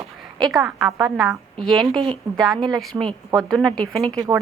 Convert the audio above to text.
ఇక అపర్ణ, ఏంటి ధాన్యలక్ష్మి పొద్దున్న టిఫిన్కి కూడా.